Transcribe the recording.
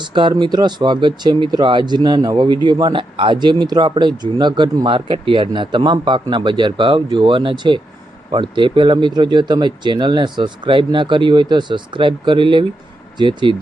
નમસ્કાર મિત્રો, સ્વાગત છે મિત્રો આજના નવા વિડીયોમાં. અને આજે મિત્રો આપણે જૂનાગઢ માર્કેટ યાર્ડના તમામ પાકના બજાર ભાવ જોવાના છે. પણ તે પહેલાં મિત્રો, જો તમે ચેનલને સબસ્ક્રાઈબ ના કરી હોય તો સબસ્ક્રાઈબ કરી લેવી, જેથી